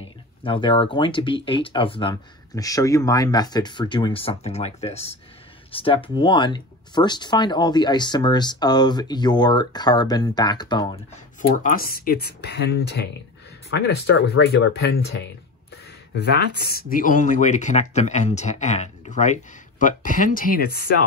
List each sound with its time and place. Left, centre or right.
0.0 s speech: centre
11.7 s speech: left